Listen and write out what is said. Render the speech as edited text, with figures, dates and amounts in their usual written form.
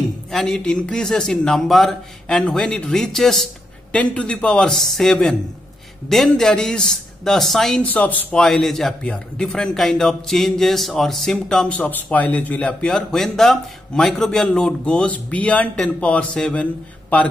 And it increases in number, and when it reaches 10 to the power 7, then there is the signs of spoilage appear. Different kind of changes or symptoms of spoilage will appear when the microbial load goes beyond 10 power 7 per